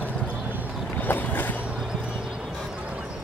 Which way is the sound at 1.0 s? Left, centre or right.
Left.